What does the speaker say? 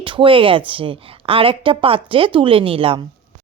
হয়ে গেছে, আর একটা পাত্রে তুলে নিলাম।